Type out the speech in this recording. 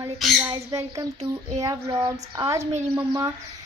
Guys, welcome to AR vlogs. आज मेरी मम्मा।